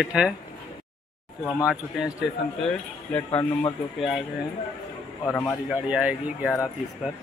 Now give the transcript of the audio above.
है। तो हम आ चुके हैं स्टेशन पे, प्लेटफॉर्म नंबर 2 पे आ गए हैं और हमारी गाड़ी आएगी 11:30 पर।